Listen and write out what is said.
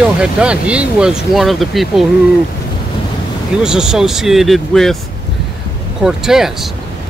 Had done. He was one of the people who he was associated with Cortez.